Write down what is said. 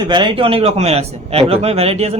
Variety অনেক রকমের আছে, এক রকমের ভ্যারাইটি আছে।